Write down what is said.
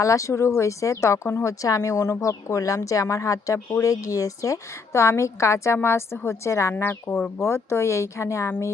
জ্বালা শুরু হয়েছে, তখন হচ্ছে আমি অনুভব করলাম যে আমার হাতটা পুড়ে গিয়েছে। তো আমি কাঁচা মাছ হচ্ছে রান্না করব। তো এইখানে আমি।